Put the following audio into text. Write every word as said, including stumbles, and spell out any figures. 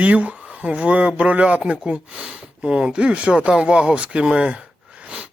В бролятнику. От, і все, там ваговськими.